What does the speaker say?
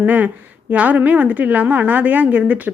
யாருமே வந்துட்டு இல்லாமல் அனாதையாக இங்கே இருந்துட்டு.